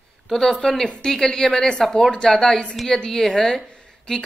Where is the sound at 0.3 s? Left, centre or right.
Centre.